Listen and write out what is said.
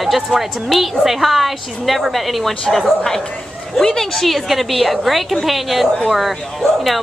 Just wanted to meet and say hi. She's never met anyone she doesn't like. We think she is going to be a great companion for, you know,